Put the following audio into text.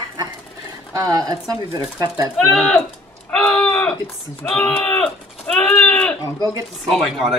Somebody better cut that balloon. Go get the scissors. Oh, go get the scissors. Oh my God, I